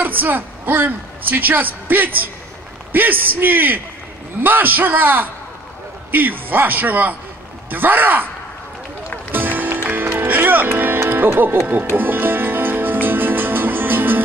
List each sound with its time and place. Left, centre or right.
0.0 s a woman's voice: right
9.3 s music: right